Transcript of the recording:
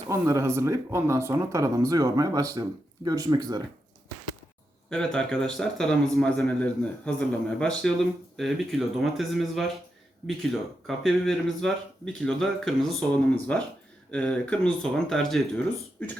Onları hazırlayıp ondan sonra tarhanamızı yoğurmaya başlayalım. Görüşmek üzere. Evet arkadaşlar, tarhanamızın malzemelerini hazırlamaya başlayalım. 1 kilo domatesimiz var. 1 kilo kapya biberimiz var. 1 kilo da kırmızı soğanımız var. Kırmızı soğanı tercih ediyoruz. 3